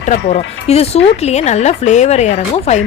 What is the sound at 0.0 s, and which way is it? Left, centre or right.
Speech, left.